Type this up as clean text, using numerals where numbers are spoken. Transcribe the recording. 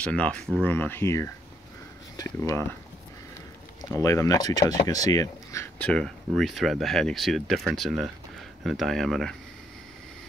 Enough room on here to I'll lay them next to each other so you can see it, to rethread the head. You can see the difference in the diameter.